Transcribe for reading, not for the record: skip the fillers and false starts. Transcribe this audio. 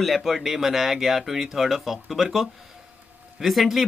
Leopard day मनाया गया 23 अक्टूबर को। रिसेंटली।